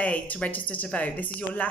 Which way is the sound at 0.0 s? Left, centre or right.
Left.